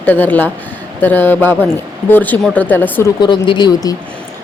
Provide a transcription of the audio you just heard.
धरला. तर बाबांनी बोरची मोटर त्याला सुरू करून दिली होती.